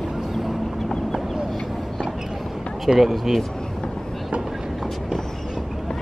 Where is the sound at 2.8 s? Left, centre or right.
Centre.